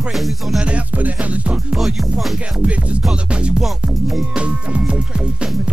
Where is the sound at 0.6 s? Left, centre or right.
Right.